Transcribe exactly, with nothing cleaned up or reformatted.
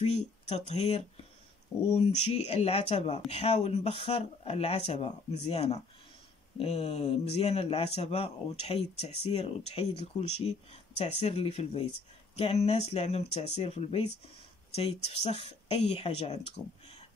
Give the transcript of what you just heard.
في تطهير. ونمشي العتبة، نحاول نبخر العتبة مزيانه، آه، مزيانه العتبة، وتحيد التعسير وتحيد كل شيء التعسير اللي في البيت. كاع الناس اللي عندهم التعسير في البيت تيتفسخ اي حاجة عندكم.